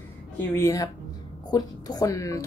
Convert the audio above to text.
ทีวีนะครับ คุณทุกคน